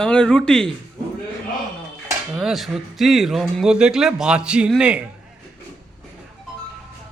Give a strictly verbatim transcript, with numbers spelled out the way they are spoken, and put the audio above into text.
তাহলে রুটি। হ্যাঁ সত্যি রঙ্গ দেখলে বাঁচি নে।